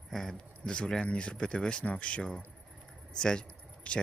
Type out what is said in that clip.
Дозволяє мені зробити висновок, що це.